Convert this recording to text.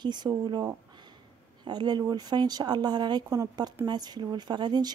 كيسولوا على الولفه، ان شاء الله راه غيكونوا بارتمات في الولفه. غادي.